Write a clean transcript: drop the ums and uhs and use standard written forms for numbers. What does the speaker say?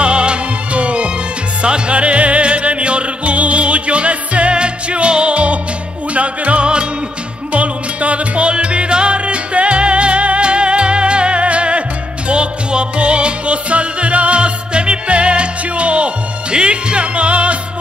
Sacaré de mi orgullo deshecho una gran voluntad por olvidarte. Poco a poco saldrás de mi pecho y jamás.